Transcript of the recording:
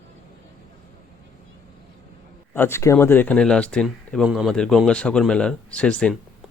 আজকে আমাদের এখানে লাস্ট দিন এবং আমাদের গঙ্গাসাগর মেলার শেষ দিন।